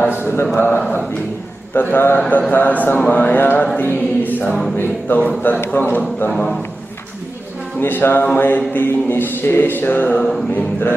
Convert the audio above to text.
सुलभा अपि तथा तथा समायाति संवित्तौ तत्त्वमुत्तमम्। निशामयति निःशेषमिन्द्र।